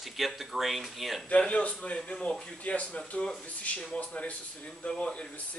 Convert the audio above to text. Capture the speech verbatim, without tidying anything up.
To get the grain in. Derliaus nuėmimo pjūties metu visi šeimos nariai susirinkdavo ir visi.